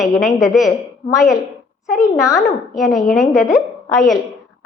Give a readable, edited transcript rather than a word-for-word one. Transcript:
இணைந்தது மயல். சரி நானும் என இணைந்தது அயல்.